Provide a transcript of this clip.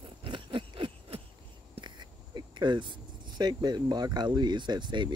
Because Sekhmet and Kali is that same.